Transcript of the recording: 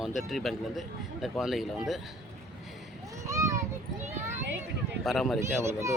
வந்து ட்ரீ பேங்க்லேருந்து இந்த குழந்தைகளை வந்து பராமரித்து அவங்களுக்கு வந்து.